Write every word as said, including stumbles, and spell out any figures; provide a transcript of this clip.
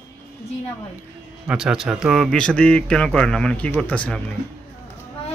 জি না ভাই। আচ্ছা আচ্ছা, তো বিয়ে শাদী কেন করেন না, মানে কি করতেছেন আপনি?